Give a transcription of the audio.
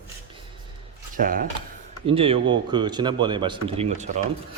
자, 이제 요거 그 지난번에 말씀드린 것처럼.